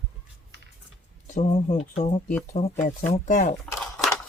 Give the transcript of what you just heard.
26 27 28 29